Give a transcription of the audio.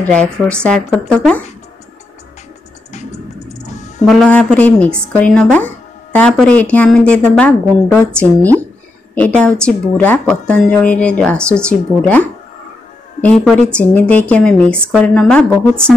Dry fruits add କରିଦେବା। ଭଲ ଭାବରେ ମିକ୍ସ କରିନେବା। ତାପରେ ଏଠି ଆମେ ଦେଇଦେବା ଗୁଣ୍ଡ ଚିନି। ଏଇଟା ହେଉଛି ବୁରା, ପତଞ୍ଜଳିରେ ଯେଉଁ ଆସୁଛି ବୁରା। ଏହିପରି ଚିନି ଦେଇକି ଆମେ ମିକ୍ସ କରିନେବା ବହୁତ।